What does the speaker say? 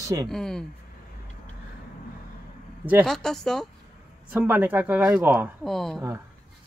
심. 이제 깎았어? 선반에 깎아가지고. 어.